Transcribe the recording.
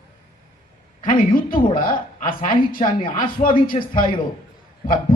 కానీ యూత్ కూడా ఆ సాహిత్యాన్ని ఆస్వాదించే స్థాయిలో ఒక అద్భుత.